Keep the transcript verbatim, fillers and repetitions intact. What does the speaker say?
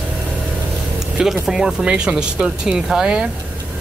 If you're looking for more information on this thirteen Cayenne,